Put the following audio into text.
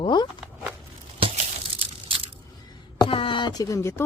자, 지금 이제 또